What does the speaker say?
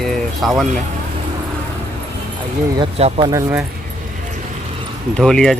ये सावन में। आइए इधर चापानल में धो लिया।